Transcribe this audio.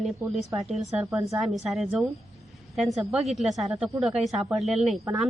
आणि पोलीस पाटील, सरपंच आम्ही सारे जाऊन त्यांचं बघितलं सारं, तर कुठं काही सापडलेलं नाही. पण.